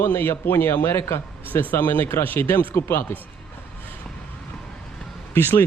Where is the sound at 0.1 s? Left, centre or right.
Left.